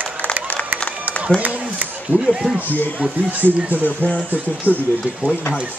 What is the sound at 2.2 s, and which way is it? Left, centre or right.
Speech, centre.